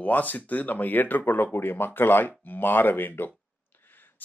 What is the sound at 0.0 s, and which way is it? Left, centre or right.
Speech, left.